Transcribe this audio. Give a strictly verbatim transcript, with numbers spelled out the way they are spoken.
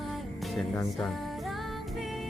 เสียงดังจัง